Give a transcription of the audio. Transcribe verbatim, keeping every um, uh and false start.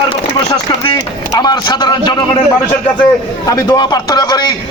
বক্তব্য শেষ করছি। আমার সাধারণ জনগণের মানুষের কাছে আমি দোয়া প্রার্থনা করি।